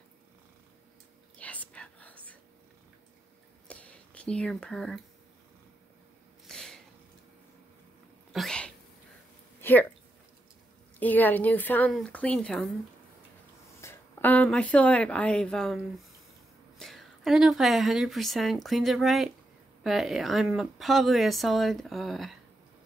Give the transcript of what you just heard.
Yes, Pebbles. Can you hear him purr? Okay. Here. You got a new fountain, clean fountain. I feel like I don't know if I 100% cleaned it right, but I'm probably a solid,